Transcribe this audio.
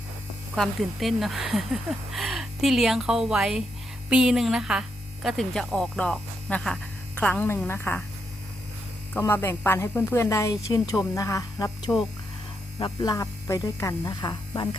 ความตื่นเต้นเนาะ ที่เลี้ยงเขาไว้ปีหนึ่งนะคะ ก็ถึงจะออกดอกนะคะ ครั้งหนึ่งนะคะ ก็มาแบ่งปันให้เพื่อนๆได้ชื่นชมนะคะ รับโชครับลาภไปด้วยกันนะคะบ้าน